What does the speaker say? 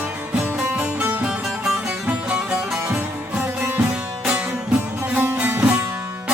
(no speech)